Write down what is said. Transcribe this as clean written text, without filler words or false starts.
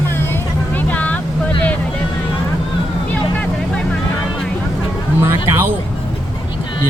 พี่กราฟ birthday หน่อยได้ไหม มีโอกาสจะได้ไปมาเก๊าไหม มาเก๊า